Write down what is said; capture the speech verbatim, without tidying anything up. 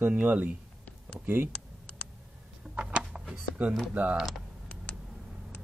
Caninho ali, ok? Esse caninho da.